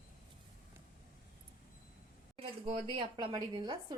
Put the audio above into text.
ಇವತ್ತು ಗೋಧಿ ಹಪ್ಪಳ ಮಾಡಿದ್ದೀನಲ್ಲ.